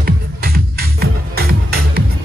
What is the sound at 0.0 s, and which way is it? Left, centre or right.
Music, right.